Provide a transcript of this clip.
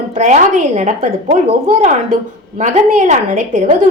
பிரயாகையில் நடப்பது போல் ஒவ்வொரு ஆண்டும் மகமேளா நடைபெறுவது.